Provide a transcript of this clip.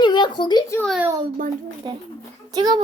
왜 거길 찍어요? 만두인데. 찍어.